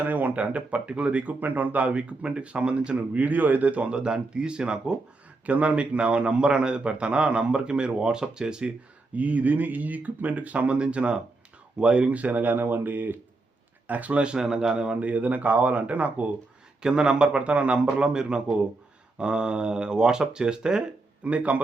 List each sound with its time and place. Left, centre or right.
0.0 s speech: right; by 8.7 s centre
9.1 s speech: right
14.3 s speech: centre; by 16.3 s right
16.8 s speech: centre